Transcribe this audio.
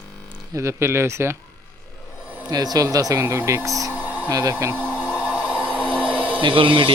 এই যে প্লে হয়েছে, এই চলতেছে কিন্তু ডিস্ক। এই দেখেন, ইগল মিডিয়া।